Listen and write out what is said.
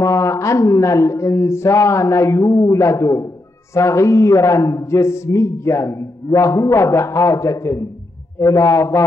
أن الإنسان يولد صغيرا جسميا وهو بحاجة إلى.